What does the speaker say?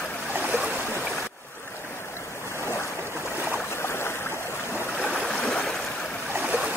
(no speech)